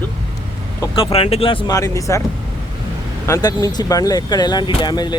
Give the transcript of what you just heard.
ఒక్క front glass మారింది sir. అంతకు మించి బండ్లో ఎక్కడ ఎలాంటి డ్యామేజ్ లేదు.